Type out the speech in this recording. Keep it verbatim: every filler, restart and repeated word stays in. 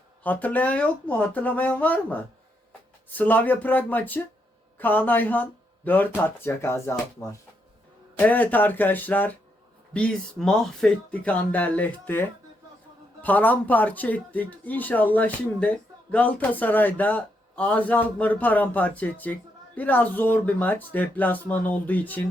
Hatırlayan yok mu? Hatırlamayan var mı? Slavia Prag maçı Kaan Ayhan dört atacak A Z Alkmaar. Evet arkadaşlar, biz mahvettik Anderlecht'i. Paramparça ettik. İnşallah şimdi Galatasaray'da A Z Alkmaar'ı paramparça edecek. Biraz zor bir maç deplasman olduğu için.